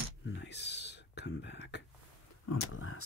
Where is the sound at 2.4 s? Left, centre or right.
Left.